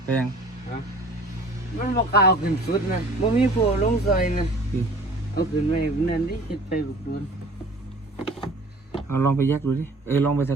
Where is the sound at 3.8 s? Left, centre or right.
Left.